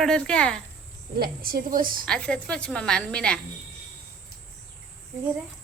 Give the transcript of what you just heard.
இருக்கா? இல்லை, செத்து போச்சு. அது செத்து போச்சு மாமா அந்த மீனை. இங்கே.